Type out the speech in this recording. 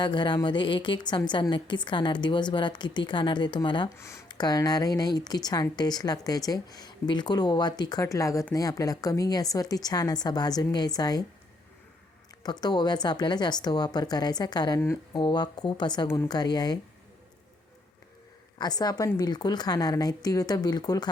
घरामध्ये एक एक चमचा नक्कीच खाणार. दिवसभरात किती खाणार ते तुम्हाला कळणारही नाही, इतकी छान टेस्ट लागते याचे. बिलकुल ओवा तिखट लागत नाही. आपल्याला कमी गॅसवरती छान असा भाजून घ्यायचा आहे. फक्त ओव्याचा आपल्याला जास्त वापर करायचा, कारण ओवा खूप असा गुणकारी आहे. असं आपण बिलकुल खाणार नाही. तीळ तर बिलकुल.